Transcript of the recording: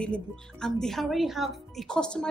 Available, and they already have a customer.